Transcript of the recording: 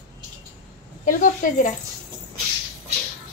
ಎಲ್ಲಿಗೆ ಹೋಗ್ತಾ ಇದ್ದೀರಾ?